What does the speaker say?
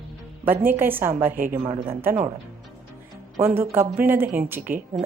ಬದನೆಕಾಯಿ ಸಾಂಬಾರು ಹೇಗೆ ಮಾಡೋದಂತ ನೋಡೋಣ. ಒಂದು ಕಬ್ಬಿಣದ ಹೆಂಚಿಗೆ ಒಂದು